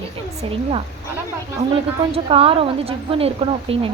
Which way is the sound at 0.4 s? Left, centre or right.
Right.